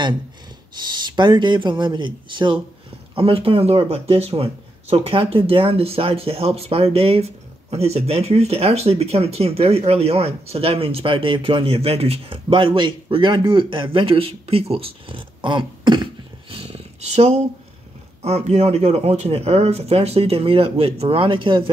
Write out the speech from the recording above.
Spider Dave Unlimited. So, I'm gonna explain the lore about this one. So, Captain Dan decides to help Spider Dave on his adventures to actually become a team very early on. So that means Spider Dave joined the Avengers. By the way, we're gonna do Avengers prequels. You know, to go to alternate Earth. Eventually, they meet up with Veronica.